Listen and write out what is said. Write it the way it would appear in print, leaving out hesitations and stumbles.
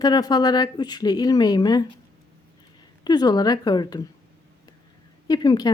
Tarafa alarak üçlü ilmeğimi düz olarak ördüm. İpim.